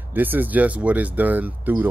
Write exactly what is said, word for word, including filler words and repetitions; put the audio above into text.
This is just what is done through the